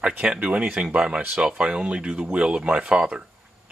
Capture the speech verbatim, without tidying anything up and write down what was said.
I can't do anything by myself. I only do the will of my Father.